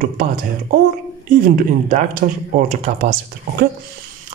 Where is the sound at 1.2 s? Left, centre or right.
Right.